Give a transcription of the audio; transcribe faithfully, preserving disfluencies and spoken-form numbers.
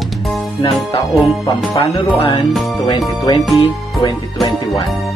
Ng taong pampanuruan twenty twenty twenty twenty-one.